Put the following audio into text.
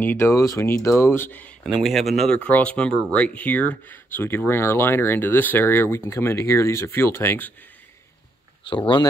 Need those, we need those. And then we have another cross member right here, so we can bring our liner into this area. We can come into here. These are fuel tanks. So run that.